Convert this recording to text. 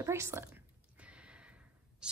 The bracelet.